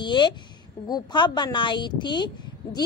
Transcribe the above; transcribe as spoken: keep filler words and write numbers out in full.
लिए गुफा बनाई थी।